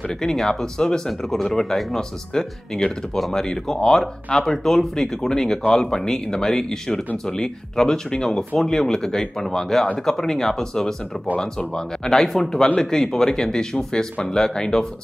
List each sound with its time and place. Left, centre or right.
0.2 s speech: centre
12.6 s speech: centre